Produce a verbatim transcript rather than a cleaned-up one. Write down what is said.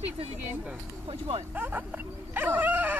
Pizzas again. What do you want? What?